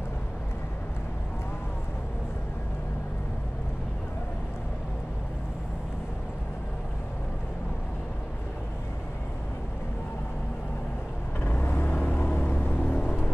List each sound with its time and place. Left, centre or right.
11.4 s vehicle: left
12.4 s music: left